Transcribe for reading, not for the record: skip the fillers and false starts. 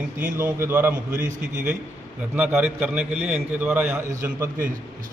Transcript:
इन 3 लोगों के द्वारा मुखबिरी इसकी की गई। घटना कारित करने के लिए इनके द्वारा यहाँ इस जनपद के।